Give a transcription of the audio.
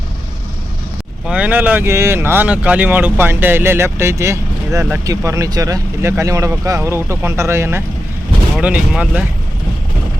Final ಆಗಿ ನಾನು ಖಾಲಿ ಮಾಡು ಪಾಯಿಂಟೆ ಇಲ್ಲೇ ಲೆಫ್ಟ್ ಐತಿ. ಇದೆ ಲಕ್ಕಿ ಫರ್ನಿಚರ್, ಇಲ್ಲೇ ಖಾಲಿ ಮಾಡ್ಬೇಕಾ. ಅವರು ಊಟಕ್ಕೆ ಹೊಂಟಾರ ಏನು ನೋಡೋಣ ಈಗ ಮೊದ್ಲು.